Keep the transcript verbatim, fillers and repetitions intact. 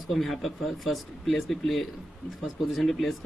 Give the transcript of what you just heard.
को हम यहाँ पर फर्स्ट प्लेस पे play first position पे प्लेस।